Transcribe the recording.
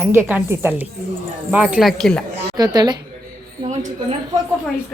ಹಂಗೆ ಕಾಣ್ತಿತ್ತಲ್ಲಿ, ಬಾಕ್ಲಾಕಿಲ್ಲ. ಗೊತ್ತಾಳೆ.